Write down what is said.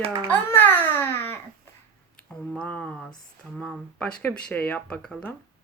Olmaz. Olmaz. Tamam. Başka bir şey yap bakalım.